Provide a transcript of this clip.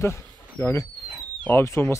Yani abisi olması.